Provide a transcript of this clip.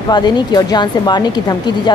देने की और जान से मारने की धमकी दी।